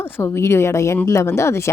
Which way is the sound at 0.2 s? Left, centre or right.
Left.